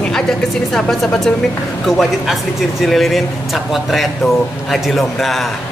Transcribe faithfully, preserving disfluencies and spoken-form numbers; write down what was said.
Aja ke sini sahabat-sahabat Mimin ke Wajid asli Cililin Capotret tuh Haji Lomra.